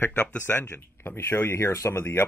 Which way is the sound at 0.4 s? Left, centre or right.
Left.